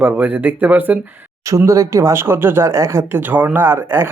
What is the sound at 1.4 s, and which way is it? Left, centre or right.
Speech, right.